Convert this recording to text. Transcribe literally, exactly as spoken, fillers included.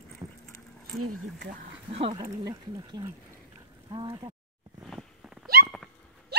Here you go. Oh, the lip licking. Oh, the